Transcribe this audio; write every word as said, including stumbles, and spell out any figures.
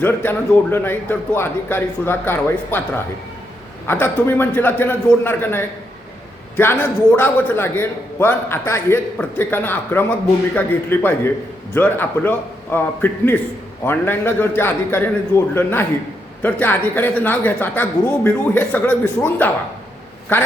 जर त्यानं जोडलं नाही तर तो अधिकारीसुद्धा कारवाईस पात्र आहे. आता तुम्ही म्हणशीला त्यानं जोडणार का नाही? त्यानं जोडावंच लागेल. पण आता एक प्रत्येकानं आक्रमक भूमिका घेतली पाहिजे. जर आपलं फिटनेस ऑनलाईनला जर त्या अधिकाऱ्याने जोडलं नाही तर त्या अधिकाऱ्याचं नाव घ्यायचं. आता गुरु बिरू हे सगळं विसरून जावा, कारण.